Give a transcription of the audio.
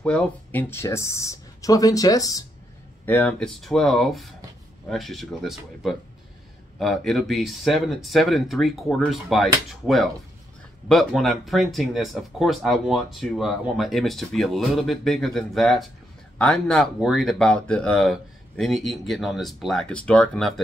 12 inches. 12 inches. It's 12. I actually should go this way, but it'll be 7 3/4 by 12. But when I'm printing this, of course, I want my image to be a little bit bigger than that. I'm not worried about the any ink getting on this black. It's dark enough that